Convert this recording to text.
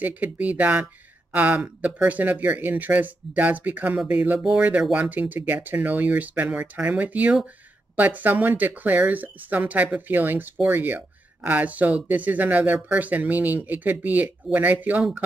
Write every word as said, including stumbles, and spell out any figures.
It could be that um, the person of your interest does become available, or they're wanting to get to know you or spend more time with you, but someone declares some type of feelings for you. Uh, so this is another person, meaning it could be when I feel uncomfortable.